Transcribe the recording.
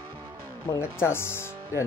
mengecas dan.